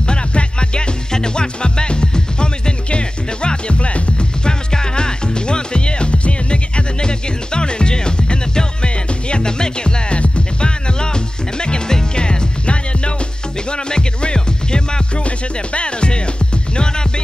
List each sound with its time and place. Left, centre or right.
0.0 s music: left
4.5 s music: left
11.0 s music: left
15.2 s music: left